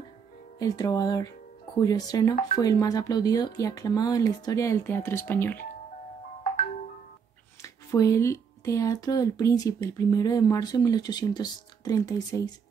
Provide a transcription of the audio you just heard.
El Trovador, cuyo estreno fue el más aplaudido y aclamado en la historia del teatro español. Fue el Teatro del Príncipe el 1 de marzo de 1836.